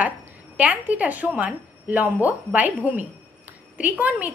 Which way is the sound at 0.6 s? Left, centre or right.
Right.